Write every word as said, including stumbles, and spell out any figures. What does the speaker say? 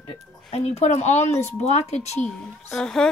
And you put them on this block of cheese. Uh-huh.